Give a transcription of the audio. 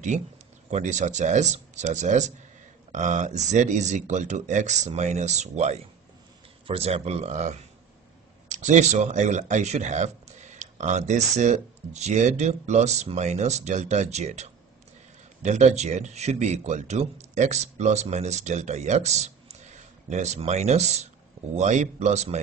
Quantity such as z is equal to x minus y. For example, so if so, I should have this z plus minus delta z. Delta z should be equal to x plus minus delta x, that's minus y plus minus.